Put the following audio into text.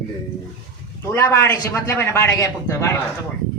तुला भाड्याची मतलब आहे ना, भाडं घ्या फक्त, भाड्याचं बोल.